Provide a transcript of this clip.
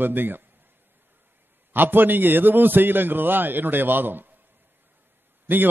வந்தீங்க. அப்ப நீங்க எதுவும் செய்யலங்கிறதா என்னுடைய வாதம். நீங்க.